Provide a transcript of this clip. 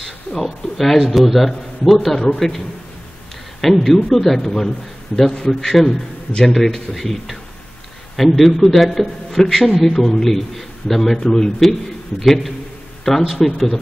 As those are both are rotating, and due to that one the friction generates the heat, and due to that friction heat only the metal will be get transmit to the.